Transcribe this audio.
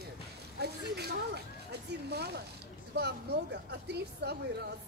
Один мало, два много, а три в самый раз.